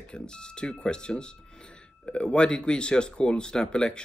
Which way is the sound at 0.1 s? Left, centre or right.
Centre.